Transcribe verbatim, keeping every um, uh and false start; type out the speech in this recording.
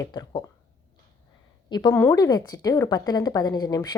சேர்த்துருக்கோம். இப்போ மூடி வச்சுட்டு ஒரு பத்துலேருந்து பதினஞ்சு நிமிஷம்.